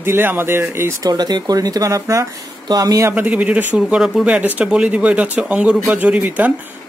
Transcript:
দিলে আমাদের এই স্টলটা থেকে করে নিতে পারেন আপনারা। তো আমি আপনাদেরকে ভিডিওটা শুরু করার পূর্বে অ্যাড্রেসটা বলে দিব। এটা হচ্ছে অঙ্গরূপা জরি বিতান।